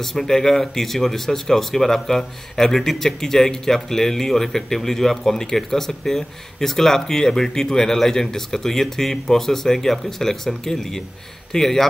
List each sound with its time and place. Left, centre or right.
0.0 s speech: centre